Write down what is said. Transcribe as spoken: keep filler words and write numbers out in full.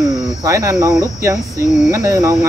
phái nan nong lúc tiếng sinh ngăn nong.